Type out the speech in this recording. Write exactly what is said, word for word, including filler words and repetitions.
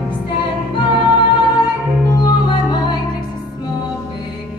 Stand by, blow my mind takes a small.